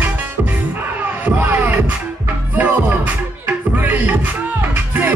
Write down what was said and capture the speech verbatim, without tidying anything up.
Five, four, three, two.